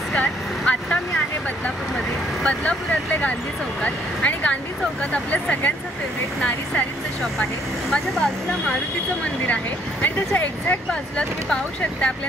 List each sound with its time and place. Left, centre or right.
0.1 s vehicle: left
2.4 s speech: left
7.9 s speech: centre
10.0 s speech: left
10.9 s speech: centre